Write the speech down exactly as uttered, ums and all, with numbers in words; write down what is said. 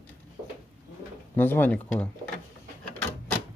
Название какое?